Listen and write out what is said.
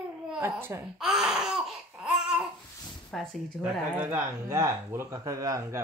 अच्छा है। पास ही हो रहा है। काका अंगा बोलो, काका अंगा।